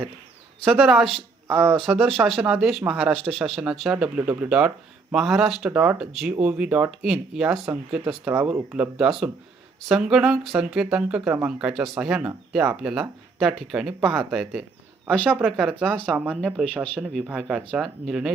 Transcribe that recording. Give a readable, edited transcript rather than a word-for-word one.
सदर शासनादेश महाराष्ट्र शासनाच्या ww.maharashtra.gov.in या संकेतस्थळावर उपलब्ध असून संगणक संकेतांक क्रमांकाच्या साह्यानं ते आपल्याला त्या ठिकाणी पाहता येते. अशा प्रकारचा हा सामान्य प्रशासन विभागाचा निर्णय.